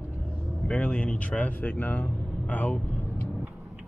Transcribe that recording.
Barely any traffic now, I hope.